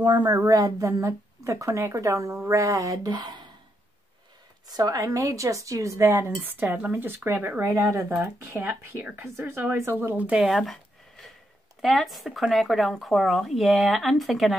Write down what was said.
Warmer red than the quinacridone red. So I may just use that instead. Let me just grab it right out of the cap here because there's always a little dab. That's the quinacridone coral. Yeah, I'm thinking I